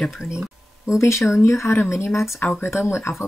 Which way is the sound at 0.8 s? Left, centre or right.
Left.